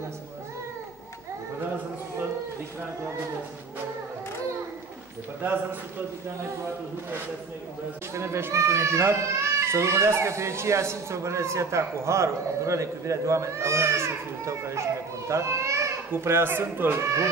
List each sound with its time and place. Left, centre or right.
5.4 s speech: right
8.1 s a child's voice: right
16.1 s speech: right